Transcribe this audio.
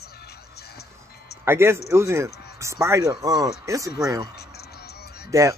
I guess it was in spite of Instagram that.